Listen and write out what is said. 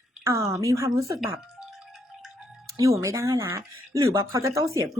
มีความรู้สึกแบบ อยู่ไม่ได้แล้ว หรือแบบเขาจะต้องเสีย